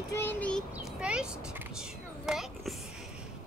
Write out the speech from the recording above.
Doing the first tricks.